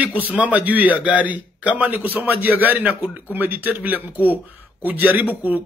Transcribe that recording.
Kusimama juu ya gari. Kama ni kusimama juu ya gari na kumeditate vile kujaribu.